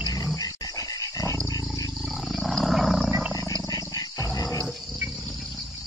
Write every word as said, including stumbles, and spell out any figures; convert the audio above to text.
(no speech)